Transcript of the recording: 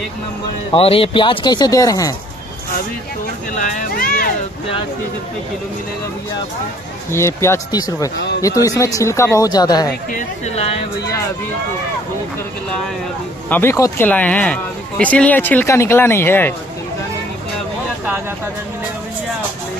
एक नंबर है। और ये प्याज कैसे दे रहे हैं? अभी तोड़ के लाए हैं भैया, प्याज 30 रुपये किलो मिलेगा भैया आपको। ये प्याज 30 रुपये। ये तो इसमें छिलका बहुत ज्यादा है। खेत से लाए हैं भैया, अभी तो खोद करके लाए हैं। अभी खोद के लाए हैं, इसीलिए छिलका निकला नहीं है। छिलका नहीं निकला भैया, ताजा ताजा मिलेगा भैया। आप ले।